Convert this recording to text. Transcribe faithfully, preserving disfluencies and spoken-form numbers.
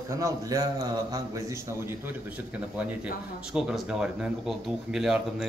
Канал для англоязычной аудитории, то есть все-таки на планете Ага. сколько разговаривает? Наверное, около двух миллиардов.